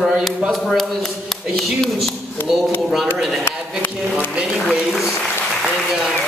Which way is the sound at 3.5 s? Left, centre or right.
Left.